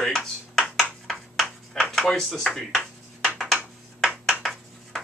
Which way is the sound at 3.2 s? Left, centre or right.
Centre.